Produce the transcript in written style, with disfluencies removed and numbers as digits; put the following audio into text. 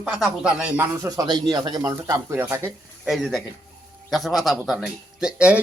পাতা পোতা নাই, মানুষের সদাই নিয়ে থাকে, মানুষের কাম করে থাকে। এই যে দেখেন গাছে পাতা পোতা নাই। তো এই।